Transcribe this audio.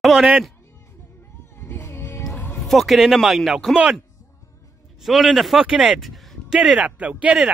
Come on in. Fucking in the mind now. Come on. It's all in the fucking head. Get it up now. Get it up.